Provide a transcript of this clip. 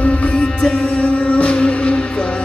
Me down.